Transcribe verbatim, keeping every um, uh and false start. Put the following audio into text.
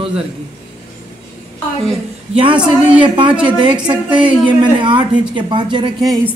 की। यहाँ से जी ये पांचे देख सकते हैं, ये मैंने आठ इंच के पांचे रखे हैं। इस।